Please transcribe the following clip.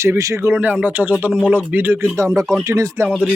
সেই বিষয়গুলো নিয়ে আমরা সচেতনমূলক ভিডিও কিন্তু আমরা কন্টিনিউসলি আমাদের।